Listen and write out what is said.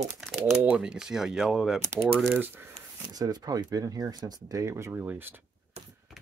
Old. I mean, you can see how yellow that board is. Like I said, it's probably been in here since the day it was released.